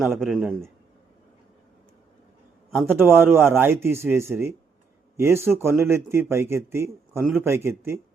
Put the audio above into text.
42 అండి. అంతటి వారు ఆ రాయి తీసివేసిరి. యేసు కన్నులు పైకెత్తి.